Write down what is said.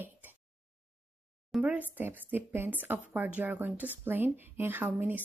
Number of steps depends on what you are going to explain and how many.